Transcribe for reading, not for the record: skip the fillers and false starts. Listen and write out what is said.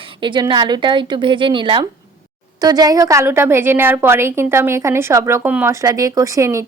এই জন্য আলুটাও একটু ভেজে নিলাম। তো যাই হোক, আলুটা ভেজে নেওয়ার পরেই কিন্তু আমি এখানে সব রকম মশলা দিয়ে কষিয়ে নিচ্ছি।